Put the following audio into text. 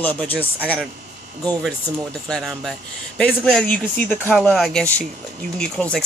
But just I gotta go over it some more with the flat iron. But basically, as you can see the color, I guess you can get close, like.